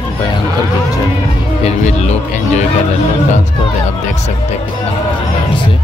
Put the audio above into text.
भयंकर पिक्चर है, फिर भी लोग एंजॉय कर रहे हैं, लोग डांस कर रहे हैं। आप देख सकते हैं कितना मजेदार से।